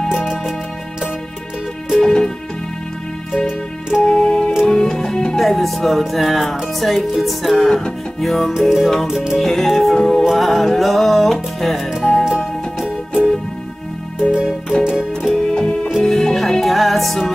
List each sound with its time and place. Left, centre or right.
2.0 s music: centre
3.3 s music: centre
4.0 s music: centre
5.4 s music: centre
8.5 s music: centre
9.4 s music: centre
12.8 s music: centre
14.7 s music: centre
15.5 s music: centre